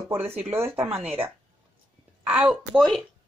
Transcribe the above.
Por decirlo de esta manera. Voy.